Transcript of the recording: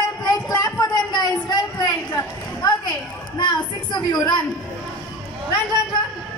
Well played. Clap for them, guys. Well played. Okay, now six of you, run. Run, run, run.